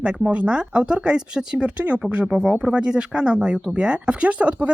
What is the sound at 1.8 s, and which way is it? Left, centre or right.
Speech, right.